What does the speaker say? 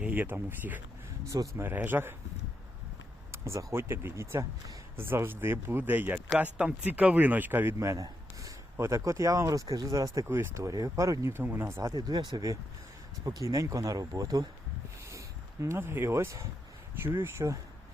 Я є там у всіх соцмережах. Заходьте, дивіться, завжди буде якась там цікавиночка від мене. Отак от я вам розкажу зараз таку історію. Пару днів тому назад іду я собі спокійненько на роботу. Ну, і ось чую, що